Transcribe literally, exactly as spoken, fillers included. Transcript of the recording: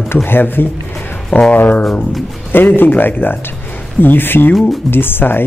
Too heavy or anything like that. If you decide.